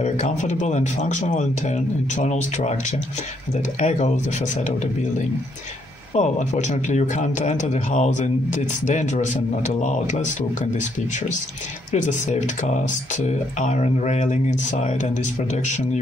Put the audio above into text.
A comfortable and functional internal structure that echoes the facade of the building. Well, unfortunately, you can't enter the house and it's dangerous and not allowed. Let's look at these pictures. There is a saved cast iron railing inside, and this protection.